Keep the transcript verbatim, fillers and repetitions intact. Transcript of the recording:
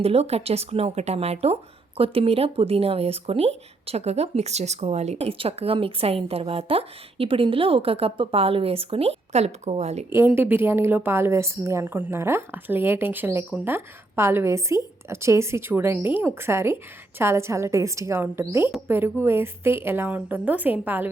ఇందులో కట్ చేసుకున్న ఒక టమాటో, కొత్తిమీర, పుదీనా వేసుకొని చక్కగా మిక్స్ చేసుకోవాలి. ఇది చక్కగా మిక్స్ అయిన తర్వాత ఇప్పుడు ఇందులో ఒక కప్పు పాలు వేసుకొని కలుపుకోవాలి. ఏంటి బిర్యానీలో పాలు వేస్తుంది అనుకుంటున్నారా? అసలు ఏ టెన్షన్ లేకుండా పాలు వేసి చేసి చూడండి ఒకసారి, చాలా చాలా టేస్టీగా ఉంటుంది. పెరుగు వేస్తే ఎలా ఉంటుందో సేమ్ పాలు.